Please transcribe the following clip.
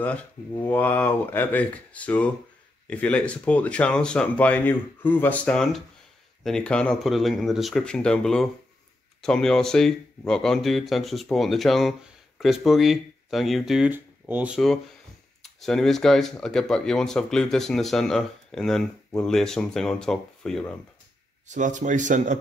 That, wow, epic. So if you'd like to support the channel so I can buy a new Hoover stand, then you can. I'll put a link in the description down below. Tomley RC, rock on, dude. Thanks for supporting the channel. Chris Buggy, thank you, dude, also. So anyways, guys, I'll get back to you once I've glued this in the center, and then we'll lay something on top for your ramp. So that's my center.